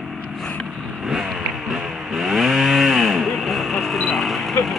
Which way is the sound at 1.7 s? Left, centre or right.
Centre.